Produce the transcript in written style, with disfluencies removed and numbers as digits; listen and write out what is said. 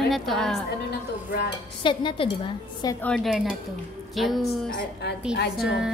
Ano na to, Ano na to, brunch. Set na to, di ba? Set order na to. Juice, pizza.